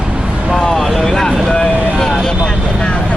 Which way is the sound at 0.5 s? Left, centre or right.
Centre.